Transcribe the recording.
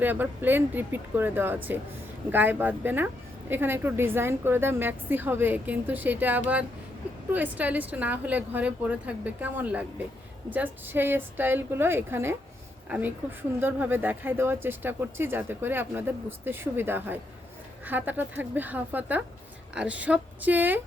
আবার plane repeat করে দেওয়া আছে, গায়ে বাঁধবে না। এখানে একটু ডিজাইন করে দেওয়া, ম্যাক্সি হবে, কিন্তু সেটা আবার একটু স্টাইলিশ না হলে ঘরে পরে থাকবে কেমন লাগবে। জাস্ট সেই স্টাইলগুলো এখানে আমি খুব সুন্দরভাবে দেখাই দেওয়ার চেষ্টা করছি, যাতে করে আপনাদের বুঝতে সুবিধা হয়। হাতাটা থাকবে হাফ হাতা। আর সবচেয়ে